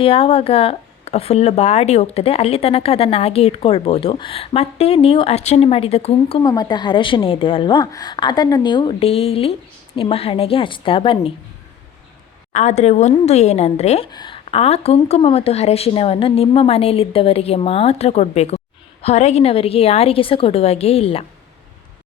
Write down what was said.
ಯಾವಾಗ full body ಹೋಗ್ತದೆ ಅಲ್ಲಿ ತನಕ ಅದನ್ನು ಹಾಗೆ ಇಟ್ಕೊಳ್ಬೋದು. ಮತ್ತು ನೀವು ಅರ್ಚನೆ ಮಾಡಿದ ಕುಂಕುಮ ಮತ್ತು ಅರಶಿನ ಇದೆ ಅಲ್ವಾ, ಅದನ್ನು ನೀವು ಡೈಲಿ ನಿಮ್ಮ ಹಣೆಗೆ ಹಚ್ತಾ ಬನ್ನಿ. ಆದರೆ ಒಂದು ಏನಂದರೆ, ಆ ಕುಂಕುಮ ಮತ್ತು ಅರಶಿನವನ್ನು ನಿಮ್ಮ ಮನೆಯಲ್ಲಿದ್ದವರಿಗೆ ಮಾತ್ರ ಕೊಡಬೇಕು, ಹೊರಗಿನವರಿಗೆ ಯಾರಿಗೆ ಸಹ ಕೊಡುವಾಗೆ ಇಲ್ಲ.